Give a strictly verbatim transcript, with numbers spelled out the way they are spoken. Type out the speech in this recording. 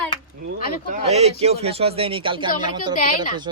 আমি খুব এই কেউ ফেস ওয়াশ দেয়নি কালকে, আমি আমার তরফ থেকে ফেস।